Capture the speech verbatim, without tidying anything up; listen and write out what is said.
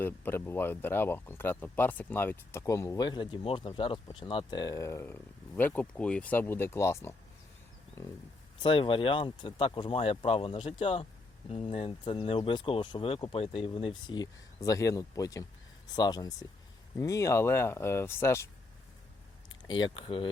Перебувають дерева, конкретно персик навіть в такому вигляді можна вже розпочинати викопку, і все буде класно. Цей варіант також має право на життя. Це не обов'язково, що ви викопаєте і вони всі загинуть потім, саджанці. Ні, але все ж, як